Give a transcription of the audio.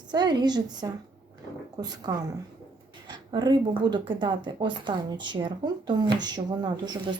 Все ріжеться кусками. Рибу буду кидати останню чергу, тому що вона дуже